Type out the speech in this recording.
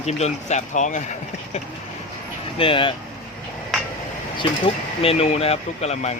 ชิมจนแสบท้องอะ เนี่ยฮะ ชิมทุกเมนูนะครับ ทุกกะละมัง